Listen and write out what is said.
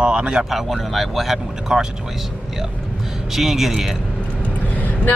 I know y'all probably wondering like what happened with the car situation. Yeah, she ain't get it yet. No.